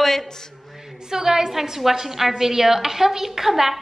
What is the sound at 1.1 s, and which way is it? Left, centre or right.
Speech, right.